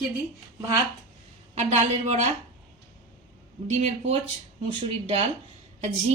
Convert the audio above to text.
দিই ভাত আর ডালের বড়া, ডিমের পোচ, মুসুরির ডাল আর ঝিঙে।